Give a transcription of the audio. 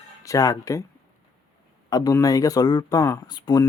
ಚಹಾ ಹಾಕಿದೆ. ಅದನ್ನು ಈಗ ಸ್ವಲ್ಪ ಸ್ಪೂನ್.